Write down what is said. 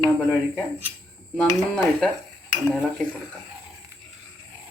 ഒഴിക്കാൻ നന്നായിട്ട് ഒന്ന് ഇളക്കി കൊടുക്കാം.